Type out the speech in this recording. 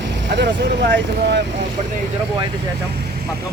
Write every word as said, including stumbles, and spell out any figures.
അത് റസൂലുള്ളാഹി സ്വല്ലല്ലാഹു അലൈഹി വസല്ലം ഇവിടുന്ന് ഹിജ്റ പോയതിന് ശേഷം മക്ക.